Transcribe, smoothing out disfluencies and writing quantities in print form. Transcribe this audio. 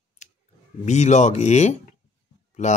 B log A plus.